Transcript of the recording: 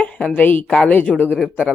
ಅಂದರೆ ಈ ಕಾಲೇಜ್ ಹುಡುಗರು ಇರ್ತಾರಲ್ಲ.